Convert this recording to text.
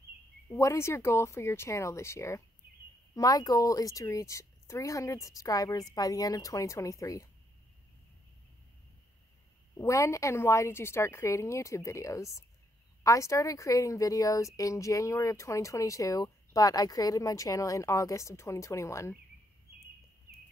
What is your goal for your channel this year? My goal is to reach 300 subscribers by the end of 2023. When and why did you start creating YouTube videos? I started creating videos in January of 2022, but I created my channel in August of 2021.